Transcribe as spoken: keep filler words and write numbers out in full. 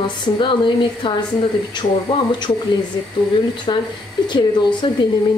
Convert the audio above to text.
Aslında ana yemek tarzında da bir çorba ama çok lezzetli oluyor. Lütfen bir kere de olsa denemenizi.